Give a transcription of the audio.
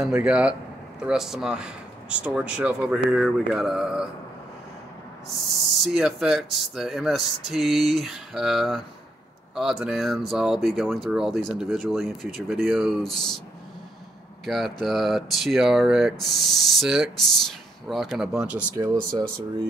And we got the rest of my storage shelf over here. We got a CFX, the MST, odds and ends. I'll be going through all these individually in future videos. Got the TRX6, rocking a bunch of scale accessories.